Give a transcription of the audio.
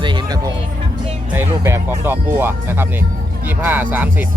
ได้เห็นกระทง ในรูปแบบของดอกบัวนะครับนี่25 30